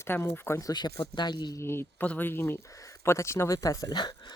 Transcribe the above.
Temu w końcu się poddali i pozwolili mi podać nowy PESEL.